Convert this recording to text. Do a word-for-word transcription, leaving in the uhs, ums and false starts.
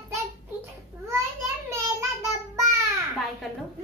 वो है मेरा डब्बा। बाय कर लो।